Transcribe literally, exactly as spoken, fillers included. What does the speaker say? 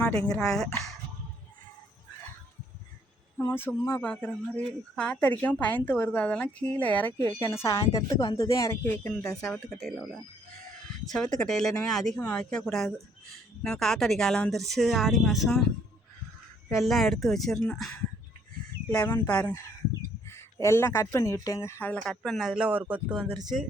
மாட்டேங்கிறாங்க. நம்ம சும்மா பார்க்குற மாதிரி. காற்றடிக்கவும் பயந்து வருது. அதெல்லாம் கீழே இறக்கி வைக்கணும். சாயந்தரத்துக்கு வந்ததே இறக்கி வைக்கணும். இந்த செவத்துக்கட்டையில் உள்ள செவத்துக்கட்டையில் இனிமேல் அதிகமாக வைக்கக்கூடாது. இன்னும் காற்றடி காலம் வந்துருச்சு. ஆடி மாதம் எல்லாம் எடுத்து வச்சிடணும். லெமன் பாருங்கள், எல்லாம் கட் பண்ணி விட்டேங்க. அதில் கட் பண்ணதில் ஒரு கொத்து வந்துருச்சு.